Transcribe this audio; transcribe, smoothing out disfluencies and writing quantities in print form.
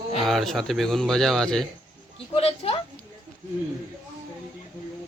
আর সাথে বেগুন ভাজাও আছে। কি করেছো?